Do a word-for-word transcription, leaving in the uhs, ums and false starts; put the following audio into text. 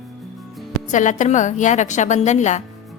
चला तर मग या रक्षाबंधनला.